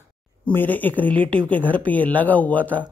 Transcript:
मेरे एक रिलेटिव के घर पे ये लगा हुआ था।